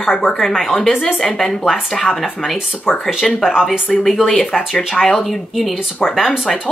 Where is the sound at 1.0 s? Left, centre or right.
Centre.